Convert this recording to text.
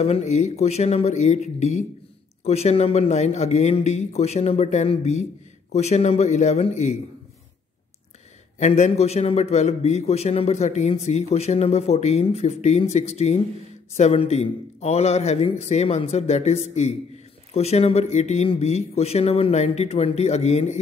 7A, question number 8 D, question number 9 again D, question number 10 B, question number 11 A. And then question number 12 B, question number 13 C, question number 14, 15, 16, 17. All are having same answer, that is A. Question number 18 B, question number 90, 20 again.